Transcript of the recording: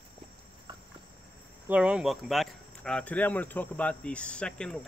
Hello everyone, welcome back. Today I'm going to talk about the second